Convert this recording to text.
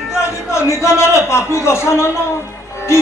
ଇନ୍ଦ୍ରଜିତ ନିଧନରେ ପାପୀ ଦଶାନନ। କି।